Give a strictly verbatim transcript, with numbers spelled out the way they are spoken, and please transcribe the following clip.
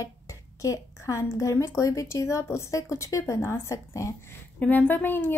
के खान घर में कोई भी चीज़ हो, आप उससे कुछ भी बना सकते हैं। Remember me in.